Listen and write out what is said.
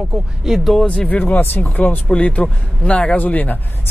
Álcool e 12,5 km por litro na gasolina.